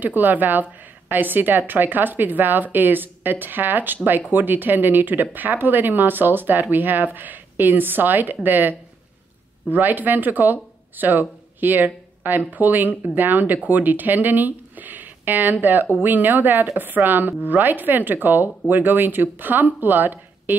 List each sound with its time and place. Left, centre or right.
0.0 s speech: right